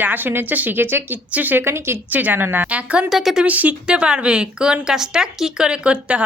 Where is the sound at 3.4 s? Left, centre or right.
Right.